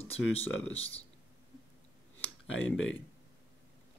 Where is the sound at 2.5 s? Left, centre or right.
Left.